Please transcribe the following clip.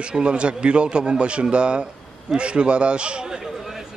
Kullanacak Birol topun başında. Üçlü baraj.